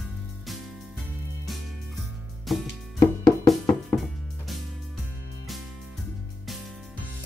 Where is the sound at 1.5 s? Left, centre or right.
Centre.